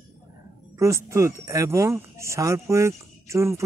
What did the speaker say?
প্রস্তুত এবং সার প্রয়োগ, চুন।